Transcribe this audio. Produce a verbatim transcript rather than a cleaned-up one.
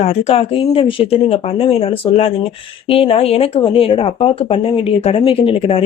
அதுக்காக இந்த விஷயத்த நீங்க பண்ண வேணாம்னு சொல்லாதீங்க. ஏன்னா எனக்கு வந்து என்னோட அப்பாவுக்கு பண்ண வேண்டிய கடமைகள் எனக்கு நிறைய.